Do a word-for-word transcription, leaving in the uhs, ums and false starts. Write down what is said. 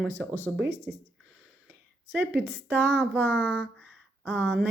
Особистість. Це підстава, на